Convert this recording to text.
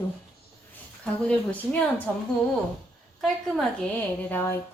가구들 보시면 전부 깔끔하게 나와 있고.